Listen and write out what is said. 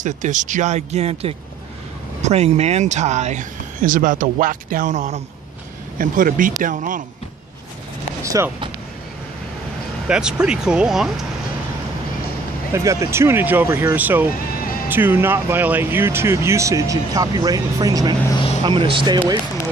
That this gigantic praying manti is about to whack down on them and put a beat down on them. So that's pretty cool, huh? They've got the tunage over here, so to not violate YouTube usage and copyright infringement, I'm going to stay away from